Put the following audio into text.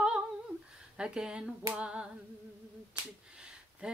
Again, 1, 2.